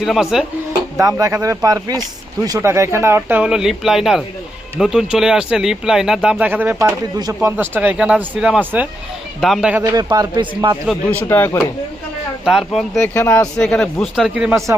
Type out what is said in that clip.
Serum আছে, দাম রাখা যাবে পার পিস 200 টাকা। এখানে আরেকটা হলো লিপ লাইনার, নতুন চলে আসছে লিপ লাইনার, দাম রাখা যাবে পার পিস 250 টাকা। এখানে আছে সিরাম আছে, দাম রাখা যাবে পার পিস মাত্র 200 টাকা করে। তারপর এখানে আছে, এখানে বুস্টার ক্রিম আছে।